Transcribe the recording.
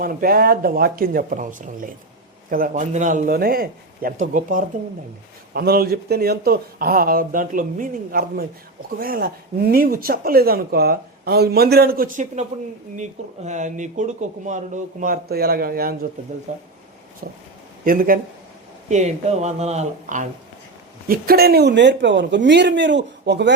మనం పెద్ద వాక్యం చెప్పనవసరం లేదు కదా. వందనాల్లోనే ఎంత గొప్ప అర్థం ఉందండి. వందనాలు చెప్తేనే ఎంతో దాంట్లో మీనింగ్ అర్థమైంది. ఒకవేళ నీవు చెప్పలేదనుకో, మందిరానికి వచ్చి చెప్పినప్పుడు నీ కొడుకు, కుమారుడు, కుమార్తె ఎలాగ ఏం చూస్తుంది తెలుసా? సో ఎందుకని ఏంటో వందనాలు అని ఇక్కడే నీవు నేర్పావు అనుకో, మీరు ఒకవేళ.